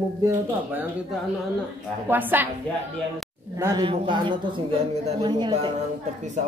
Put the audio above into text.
Mobil itu apa yang kita anak-anak Puasa. Nah, di muka anak tuh singgahan kita di muka yang terpisah.